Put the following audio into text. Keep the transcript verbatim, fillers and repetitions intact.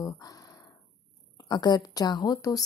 अगर चाहो तो।